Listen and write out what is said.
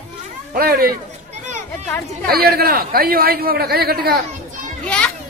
பழையடி கையை எடுக்கலாம். கையை வாங்கிக்கு போக, கையை கட்டுங்க.